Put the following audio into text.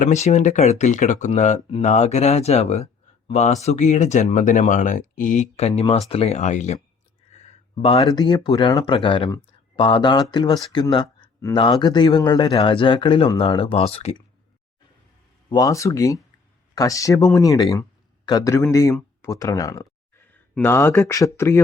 പരമശിവന്റെ കഴുത്തിൽ കിടക്കുന്ന നാഗരാജാവ് വാസുകിയുടെ ജന്മദിനമാണ് ഈ കന്നിമാസത്തിലെ ആയില്യം. ഭാരതീയ പുരാണപ്രകാരം പാതാളത്തിൽ വസിക്കുന്ന നാഗദൈവങ്ങളുടെ രാജാക്കളിലൊന്നാണ് വാസുകി. വാസുകി കശ്യപമുനിയുടെയും കദ്രുവിന്റെയും പുത്രനാണ്. നാഗക്ഷത്രിയ.